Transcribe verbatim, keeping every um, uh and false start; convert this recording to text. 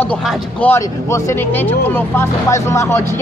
Modo hardcore, você não entende como eu faço, faz uma rodinha.